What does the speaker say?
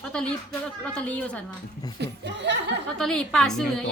ลอตเตอรี่ลอตเตอรี่ว่าซั่นว่า ลอตเตอรี่ป้าซื้อนะ